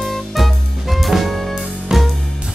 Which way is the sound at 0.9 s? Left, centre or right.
Centre.